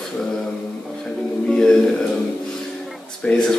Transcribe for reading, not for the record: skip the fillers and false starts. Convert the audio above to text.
Of having real spaces.